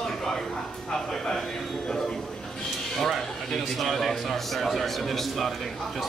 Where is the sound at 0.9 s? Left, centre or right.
Centre.